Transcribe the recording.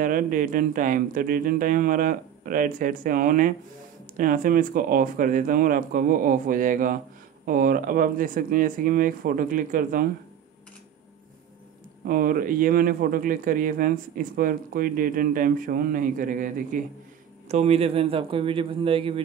रहा है date and time. तो date and time हमारा राइट साइड से ऑन है, तो यहाँ से मैं इसको ऑफ़ कर देता हूँ और आपका वो ऑफ़ हो जाएगा। और अब आप देख सकते हैं जैसे कि मैं एक फ़ोटो क्लिक करता हूँ और ये मैंने फ़ोटो क्लिक करी है फ्रेंड्स, इस पर कोई date and time show नहीं करेगा। देखिए, तो उम्मीद है फ्रेंड्स आपको वीडियो पसंद आएगी।